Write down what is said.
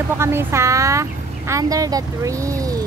Po kami sa Under the Tree.